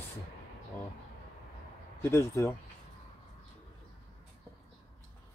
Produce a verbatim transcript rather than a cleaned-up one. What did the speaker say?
어, 기대해주세요.